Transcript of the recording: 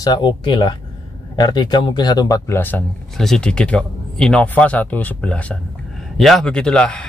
Oke lah. R3 mungkin 114-an, selisih dikit kok. Innova 111-an. Ya begitulah.